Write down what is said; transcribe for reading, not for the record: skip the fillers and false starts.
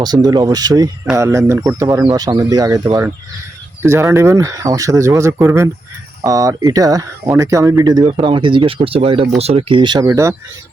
পছন্দ হলে অবশ্যই লেনদেন করতে পারেন বা সামনের দিকে আগাইতে পারেন। তো যারা নেবেন আমার সাথে যোগাযোগ করবেন। আর এটা অনেকে আমি ভিডিও দেওয়ার পর আমাকে জিজ্ঞেস করছে, বা এটা বছরে কী হিসাব, এটা।